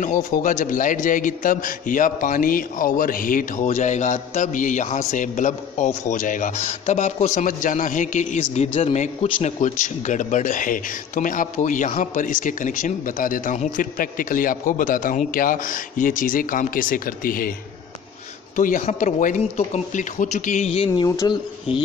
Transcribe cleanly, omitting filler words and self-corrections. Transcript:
Of होगा जब light जाएगी तब, या पानी ओवर हीट हो जाएगा तब ये यहाँ से बल्ब ऑफ हो जाएगा। तब आपको समझ जाना है कि इस गीज़र में कुछ न कुछ गड़बड़ है। तो मैं आपको यहाँ पर इसके कनेक्शन बता देता हूँ, फिर प्रैक्टिकली आपको बताता हूँ क्या ये चीज़ें काम कैसे करती है। तो यहाँ पर वायरिंग तो कंप्लीट हो चुकी है। ये न्यूट्रल,